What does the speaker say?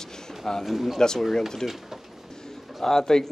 And that's what we were able to do. I think